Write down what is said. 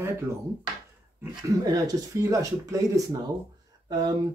Long, and I just feel I should play this now.